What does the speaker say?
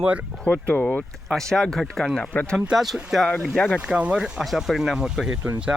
होतो अशा घटकांना प्रथमतःच त्या ज्या घटकांवर असा परिणाम होतो हेतूंचा.